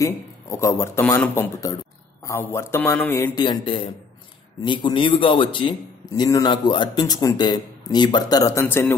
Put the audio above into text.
ఒక వర్తమానం పంపుతాడు. ఆ వర్తమానం ఏంటి అంటే, నీకు నీవుగా వచ్చి నిన్ను నాకు అర్పించుకుంటే నీ భర్త రతన్ సేన్ని.